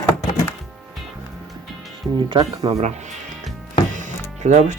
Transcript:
Silniczek, dobra. Przydałoby się.